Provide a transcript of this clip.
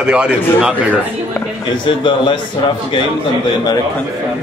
The audience is not bigger. Is it a less rough game than the American?